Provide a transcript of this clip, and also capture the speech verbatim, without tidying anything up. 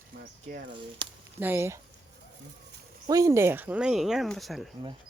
มาแก้เราเลย ไหน อุ้ยแดกข้างในงามประสัน เห็นไหม